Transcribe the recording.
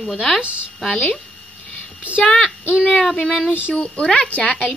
Dash, πάλι. Ποια είναι η αγαπημένη σου ουράκια;